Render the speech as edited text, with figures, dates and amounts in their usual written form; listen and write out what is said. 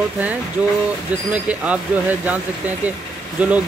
हैं जो जिसमें कि आप जो है जान सकते हैं कि जो लोग।